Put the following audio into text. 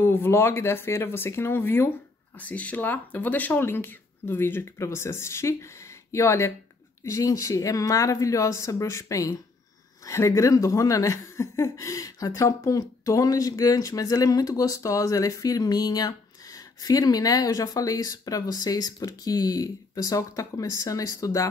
O vlog da feira, você que não viu, assiste lá. Eu vou deixar o link do vídeo aqui pra você assistir. E olha, gente, é maravilhosa essa brush pen. Ela é grandona, né? Ela tem uma pontona gigante, mas ela é muito gostosa, ela é firminha. Firme, né? Eu já falei isso pra vocês, porque o pessoal que tá começando a estudar.